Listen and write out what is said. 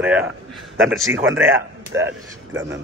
Andrea. Dammi il 5 Andrea. Dai, grande.